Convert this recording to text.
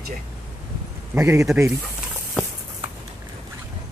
Am I gonna get the baby?